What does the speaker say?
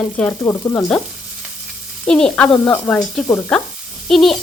ചേർത്ത് കൊടുക്കുന്നുണ്ട്. ഇനി അതൊന്ന് വഴറ്റി കൊടുക്കാം. ഇനി